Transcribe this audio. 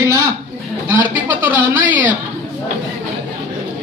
ना, धरती पर तो रहना ही है।